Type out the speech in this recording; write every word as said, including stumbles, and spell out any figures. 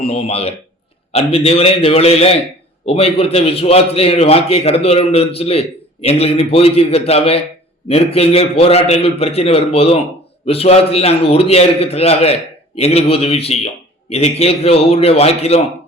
பண்ணுவோமாக. அன்பின் தேவனே, இந்த வேளையில உம்மை குறித்த விசுவாசத்திலே எங்களுடைய வாழ்க்கையை கடந்து வர வேண்டும் என்று சொல்லி எங்களுக்கு நீ போதிச்சிருக்கத்தாவே. நெருக்கங்கள், போராட்டங்கள், பிரச்சனை வரும்போதும் விசுவாசத்தில் நாங்கள் உறுதியாக இருக்கிறதுக்காக எங்களுக்கு உதவி செய்யும். இதை கேட்கிற ஒவ்வொருடைய வாழ்க்கையிலும்.